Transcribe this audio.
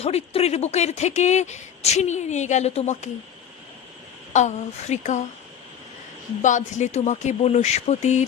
ধরিত্রীর বুকের থেকে ছিনিয়ে নিয়ে গেল তোমাকে। আফ্রিকা বাঁধলে তোমাকে বনস্পতির।